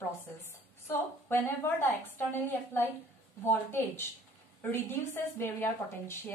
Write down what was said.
Process. So whenever the externally applied voltage reduces barrier potential,